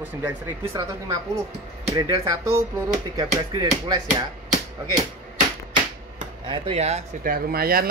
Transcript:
9150, grendel 1, peluru 13 green Hercules ya. Oke. Nah itu ya, sudah lumayan.